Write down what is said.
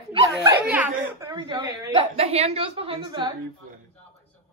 Yeah. There we go. Okay, ready? The hand goes behind the back. Replay.